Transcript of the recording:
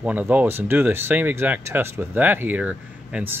One of those and do the same exact test with that heater and see.